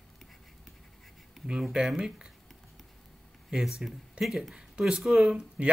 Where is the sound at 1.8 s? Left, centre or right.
Right.